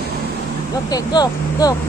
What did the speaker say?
Okay, go, go.